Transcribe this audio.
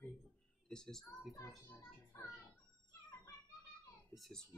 This is before. This is.